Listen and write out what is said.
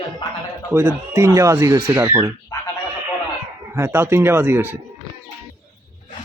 ওই তো তিনটা বাজি করছে তারপরে। হ্যাঁ, তাও তিনটা বাজি করছে।